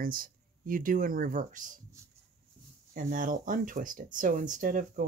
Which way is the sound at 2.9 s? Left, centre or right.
Right.